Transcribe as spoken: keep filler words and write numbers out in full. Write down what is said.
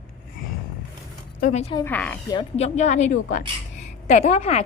เออไม่ใช่ผ่า เดี๋ยวยกยอดให้ดูก่อน แต่ถ้าผ่า